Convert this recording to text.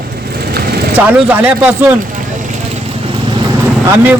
चालू झाल्यापासून आम्ही.